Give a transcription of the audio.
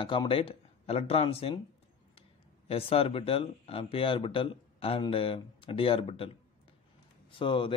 Accommodate electrons in s orbital and p orbital and d orbital. So the